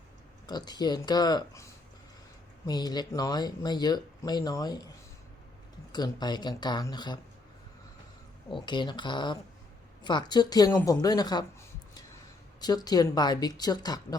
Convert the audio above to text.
ก็เทียนก็ มีเล็กน้อยไม่เยอะไม่น้อย เกินไปกลางๆนะครับ โอเคนะครับ ฝากเชือกเทียนของผมด้วยนะครับ เชือกเทียน by บิ๊กเชือกถักน